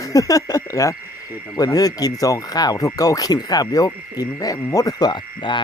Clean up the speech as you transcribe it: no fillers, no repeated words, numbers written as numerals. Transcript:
นะ เปิ้นหื้อกิ๋นสองคาบ ตั๋วเก่ากิ๋นคาบเดียว กิ๋นแม่งหมดว่ะ ด่า